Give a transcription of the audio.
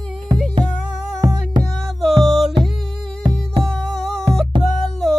Me ha dolido.